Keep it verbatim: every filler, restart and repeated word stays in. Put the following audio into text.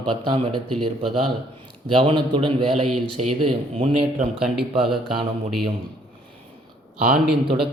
பத்தாம் இடத்தில் இருப்பதால் கவனத்துடன் வேலையில் செய்து முன்னேற்றம் கண்டிப்பாக காண முடியும். ஆண்டின் தொடக்க.